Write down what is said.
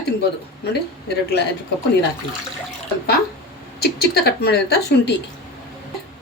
ತಿನ್ಬೋದು. ನೋಡಿ, 2 ಕಪ್ಪು ನೀರು ಹಾಕ್ತೀನಿ. ಸ್ವಲ್ಪ ಚಿಕ್ಕ ಚಿಕ್ಕ ಕಟ್ ಮಾಡಿದಂಥ ಶುಂಠಿ.